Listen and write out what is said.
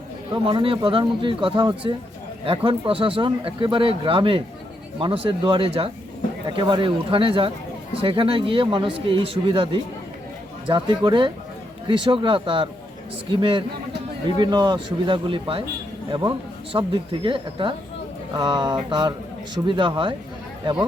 তো মাননীয় প্রধানমন্ত্রীর কথা হচ্ছে, এখন প্রশাসন একেবারে গ্রামে মানুষের দুয়ারে যাক, একেবারে উঠানে যাক, সেখানে গিয়ে মানুষকে এই সুবিধা দিক, যাতে করে কৃষকরা তার স্কিমের বিভিন্ন সুবিধাগুলি পায় এবং সব দিক থেকে একটা তার সুবিধা হয় এবং।